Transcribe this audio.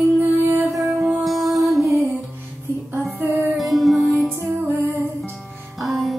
I ever wanted, the other in my duet. I